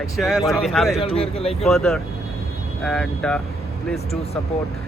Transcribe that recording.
Share, what we have to do further, and please do support.